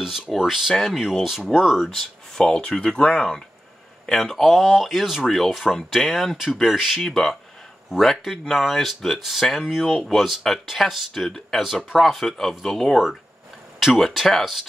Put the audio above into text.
Or Samuel's words fall to the ground. And all Israel from Dan to Beersheba recognized that Samuel was attested as a prophet of the Lord. To attest